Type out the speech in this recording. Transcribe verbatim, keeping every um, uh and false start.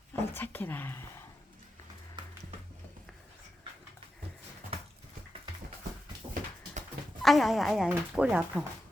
아이, 착해라. 아이, 아이, 아이, 아이, 꼬리 아파.